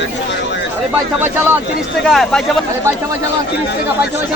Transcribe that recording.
আরে বাইছা বাইছা লন 30 টাকা, বাইছা, আরে বাইছা বাইছা লন 30 টাকা, বাইছা বাইছা।